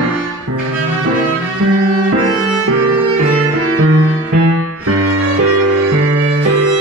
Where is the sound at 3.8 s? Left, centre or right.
Right.